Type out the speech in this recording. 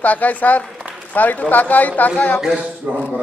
তাকাই sir, sir একটু তাকাই তাকাই। গ্রহণ করা।